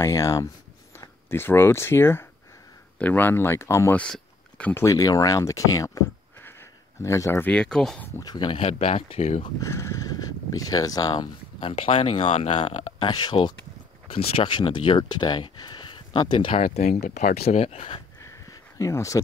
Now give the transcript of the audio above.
These roads here, they run like almost completely around the camp. And there's our vehicle, which we're going to head back to because I'm planning on actual construction of the yurt today. Not the entire thing, but parts of it. You know, so.